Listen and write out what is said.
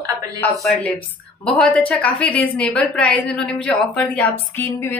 Upper lips. बहुत अच्छा, काफी रीजनेबल प्राइस में उन्होंने मुझे ऑफर दिया। आप स्किन भी।